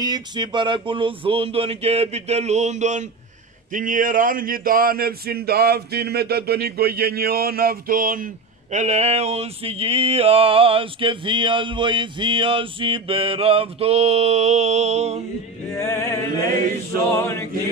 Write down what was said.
Ήξη παρακολουθούντων και επιτελούντων την ιεράν λιτάνευσιν ταύτην μετά των οικογενειών αυτών, ελέους υγείας και θείας βοηθείας υπέρ αυτών. Ελέησον.